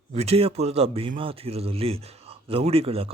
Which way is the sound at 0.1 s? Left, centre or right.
Right.